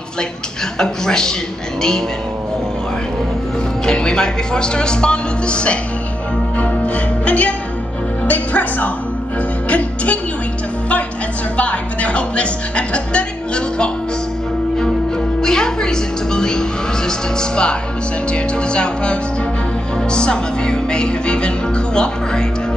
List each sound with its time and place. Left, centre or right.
0.7 s a man's voice: centre
3.8 s speech: left
7.2 s music: left
8.3 s music: left
11.5 s speech: left
15.4 s music: centre
17.4 s speech: left